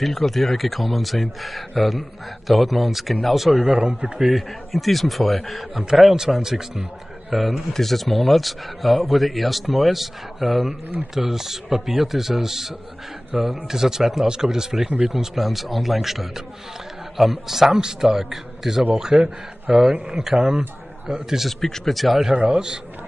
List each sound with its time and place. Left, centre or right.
0.0 s speech: centre
3.6 s a man's voice: right
4.2 s a man's voice: centre
7.7 s a man's voice: centre
21.5 s speech: centre
22.3 s a man's voice: right